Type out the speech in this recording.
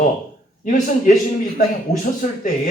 이것은 예수님이 이 땅에 오셨을 때에.